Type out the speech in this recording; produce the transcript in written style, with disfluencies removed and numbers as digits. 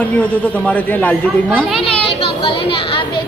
બન્યું હતું તો તમારે ત્યાં લાલજી કુઈમાં? એક અંકલ ને આ બે.